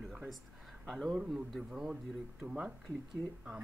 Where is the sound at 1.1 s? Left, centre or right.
Centre.